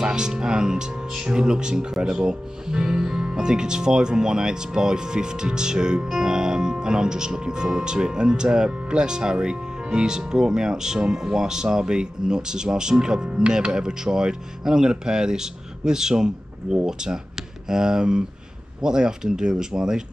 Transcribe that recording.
Fast, and it looks incredible. I think it's 5 1/8 by 52, and I'm just looking forward to it. And bless Harry, he's brought me out some wasabi nuts as well, something I've never ever tried, and I'm going to pair this with some water. What they often do as well, they